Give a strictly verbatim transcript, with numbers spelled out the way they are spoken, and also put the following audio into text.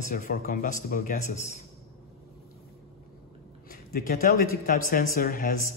For combustible gases. The catalytic type sensor has